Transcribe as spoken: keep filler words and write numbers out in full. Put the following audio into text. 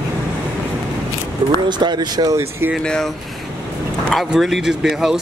The real star of the show is here now. I've really just been hosting.